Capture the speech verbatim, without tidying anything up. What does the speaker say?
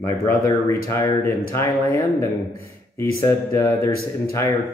My brother retired in Thailand, and he said uh, there's entire